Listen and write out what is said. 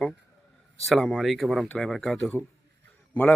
அஸ்ஸலாமு அலைக்கும் வரஹ்மத்துல்லாஹி வபரகாத்துஹு. மழை.